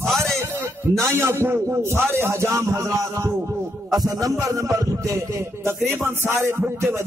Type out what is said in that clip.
سارے نائیاں کوں، سارے حجام حضرات کوں اساں نمبر نمبر اتے تقریباً سارے بھگتے ودے۔